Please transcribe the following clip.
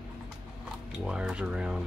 Wires around.